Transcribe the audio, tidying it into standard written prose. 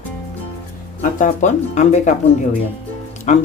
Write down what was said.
आता आपण आंबे कापून घेऊया. आंबे.